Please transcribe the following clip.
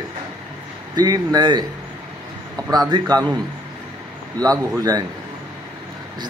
3 नए आपराधिक कानून लागू हो जाएंगे। इस।